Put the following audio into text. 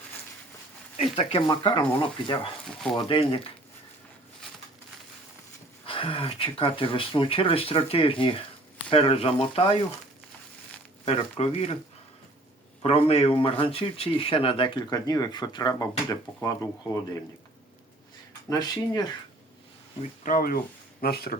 І таким макаром воно піде в холодильник. Чекати весну. Через 3 тижні перезамотаю, перепровірю, промию в марганцівці і ще на декілька днів, якщо треба буде, покладу в холодильник. Насіння ж відправлю на.